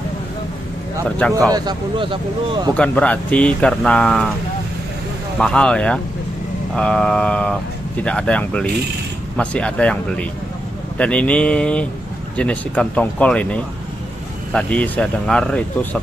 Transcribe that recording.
Terjangkau. Bukan berarti karena mahal ya, tidak ada yang beli, masih ada yang beli. Dan ini jenis ikan tongkol ini, tadi saya dengar itu.